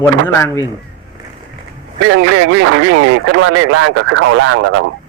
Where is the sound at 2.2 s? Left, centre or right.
Right.